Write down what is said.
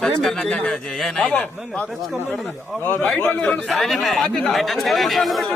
బయట.